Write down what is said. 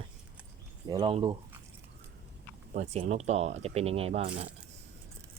เดี๋ยวลองดู เปิดเสียงนกต่อจะเป็นยังไงบ้างนะ